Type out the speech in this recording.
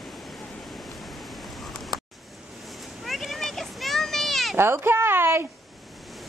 We're gonna make a snowman. Okay.